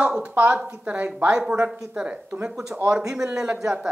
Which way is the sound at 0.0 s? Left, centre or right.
Centre.